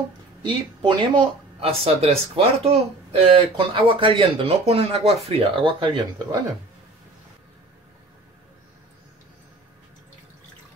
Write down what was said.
Y ponemos hasta 3/4 con agua caliente, no ponen agua fría, agua caliente, ¿vale?